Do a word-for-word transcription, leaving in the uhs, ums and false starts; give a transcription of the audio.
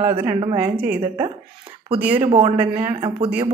അത് രണ്ടും വേഗം ചെയ്തിട്ട് പുതിയൊരു ബോണ്ട് തന്നെയാണ്, പുതിയ.